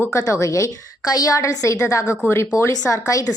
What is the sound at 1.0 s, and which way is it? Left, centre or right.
A woman's voice, left.